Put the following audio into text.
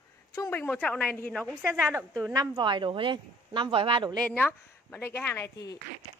Trung bình một chậu này thì nó cũng sẽ dao động từ 5 vòi đổ lên, 5 vòi hoa đổ lên nhá. Mà đây cái hàng này thì